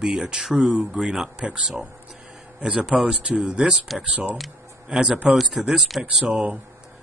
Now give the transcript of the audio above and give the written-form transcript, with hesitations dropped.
Be a true Greenup pixel, as opposed to this pixel, as opposed to this pixel.